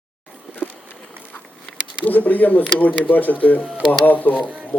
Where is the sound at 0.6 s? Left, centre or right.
Centre.